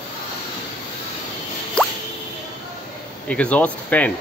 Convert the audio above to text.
Exhaust fan.